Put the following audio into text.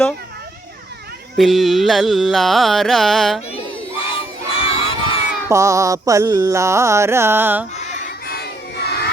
పిల్లల్లారా, పాపల్లారా.